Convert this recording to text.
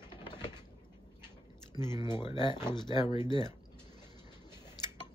Need more of that. What's that right there?